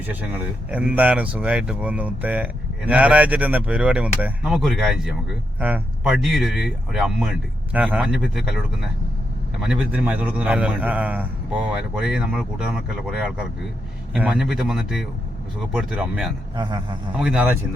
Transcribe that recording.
വിശേഷങ്ങള്? എന്താണ്, സുഖമായിട്ട് പോകുന്നു മുത്തേ. ഞായറാഴ്ച എന്നാ പരിപാടി മുത്തേ? നമുക്കൊരു കാര്യം ചെയ്യാം. നമുക്ക് പടിയൂരൊരു അമ്മയുണ്ട്, ഈ മഞ്ഞപ്പിത്തത്തിന് കല്ല് കൊടുക്കുന്ന, മഞ്ഞപ്പിത്തത്തിന് മരുന്ന് കൊടുക്കുന്ന ഒരു അമ്മയുണ്ട്. അപ്പോ അതിൽ കുറേ നമ്മൾ കൂട്ടുകാർക്കല്ല, കുറേ ആൾക്കാർക്ക് ഈ മഞ്ഞപ്പിത്തം വന്നിട്ട് സുഖപ്പെടുത്തിയ ഒരു അമ്മയാണ്. നമുക്ക് ഞായറാഴ്ച.